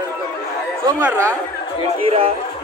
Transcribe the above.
సోమగారు రా.